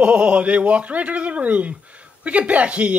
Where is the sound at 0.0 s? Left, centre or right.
Right.